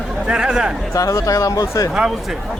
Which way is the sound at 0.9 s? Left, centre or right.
Left.